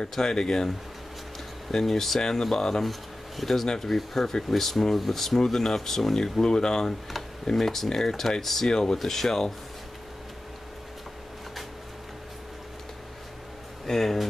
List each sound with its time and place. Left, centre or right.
0.2 s speech: left
1.7 s speech: centre
2.8 s speech: centre; by 7.0 s left
7.5 s speech: centre
13.8 s speech: centre